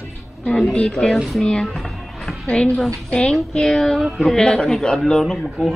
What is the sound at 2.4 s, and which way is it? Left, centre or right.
Speech, centre.